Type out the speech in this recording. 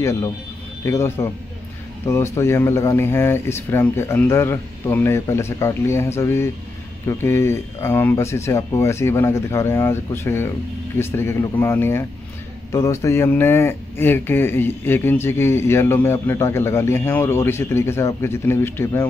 Yellow. ठीक है दोस्तों, तो दोस्तों ये हमें लगानी है इस फ्रेम के अंदर। तो हमने ये पहले से काट लिए हैं सभी, क्योंकि हम बस इसे आपको ऐसे ही बना के दिखा रहे हैं आज कुछ किस तरीके के लुक में आनी है। तो दोस्तों ये हमने एक इंच की येलो में अपने टाँके लगा लिए हैं और इसी तरीके से आपके जितने भी स्टेप हैं।